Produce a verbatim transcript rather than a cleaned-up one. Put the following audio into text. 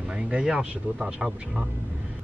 那应该样式都大差不差。